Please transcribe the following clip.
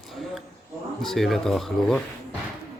İndi evə daxil olaq.